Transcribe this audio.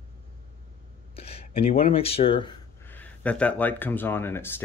And you want to make sure that that light comes on and it stays.